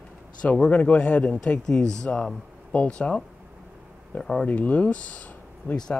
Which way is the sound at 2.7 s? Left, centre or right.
Left.